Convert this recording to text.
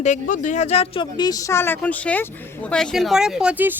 দেখবো 2024 সাল এখন শেষ, কয়েকদিন পরে 25।